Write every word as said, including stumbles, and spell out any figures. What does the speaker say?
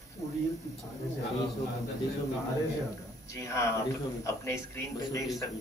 Real picture है ना वो। अढ़ाई सौ अढ़ाई सौ मीटर। जी हाँ, आप अपने स्क्रीन पे देख सकते।